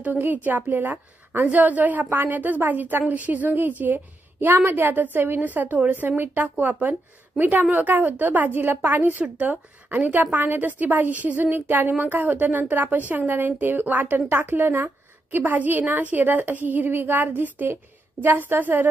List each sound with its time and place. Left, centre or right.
0.0 s a woman's voice: right